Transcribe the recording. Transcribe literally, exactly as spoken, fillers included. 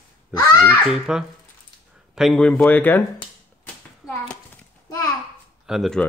The zookeeper. Penguin boy again. There. There. And the drone.